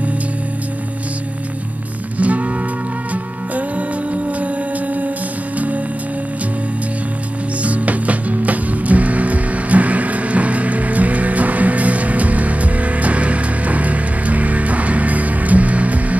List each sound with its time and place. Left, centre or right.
2.1 s music: right
7.6 s music: right